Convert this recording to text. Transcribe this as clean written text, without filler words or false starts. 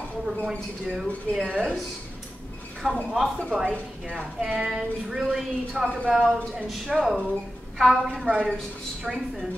What we're going to do is come off the bike and really talk about and show how can riders strengthen.